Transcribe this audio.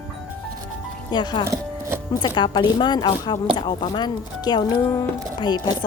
เนี่ยค่ะ บุ๋มจะกะปริมาณเอาค่ะ บุ๋มจะเอาประมาณแก้วหนึ่งไปผส